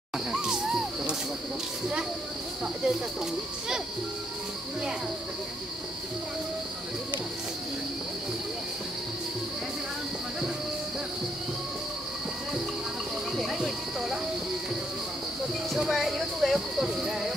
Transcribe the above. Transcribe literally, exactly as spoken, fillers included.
来，到这个洞里去。到了，昨天吃饭一个钟头要过到头了。